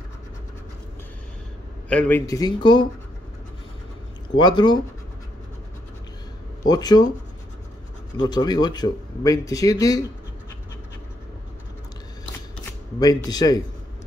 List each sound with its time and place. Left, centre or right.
1.9 s speech: centre
4.4 s speech: centre
6.7 s speech: centre
8.2 s speech: centre
13.0 s speech: centre